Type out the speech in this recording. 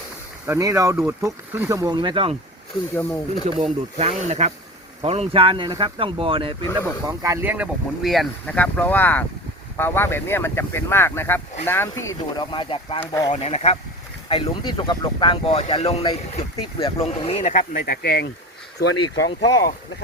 ตอนนี้เราดูดทุกครึ่งชั่วโมงใช่ไหมต้อง ครึ่งชั่วโมง ครึ่งชั่วโมงดูดครั้งนะครับ ของลุงชาญเนี่ยนะครับต้องบ่อเนี่ยเป็นระบบของการเลี้ยงระบบหมุนเวียนนะครับ เพราะว่าภาวะแบบนี้มันจำเป็นมากนะครับ น้ำที่ดูดออกมาจากกลางบ่อเนี่ยนะครับ ไอ้หลุมที่สกปรกกลางบ่อจะลงในจุดที่เปลือกลงตรงนี้นะครับ ในตะแกรงส่วนอีกสองท่อนะครับ